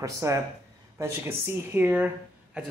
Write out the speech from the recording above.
But as you can see here, I just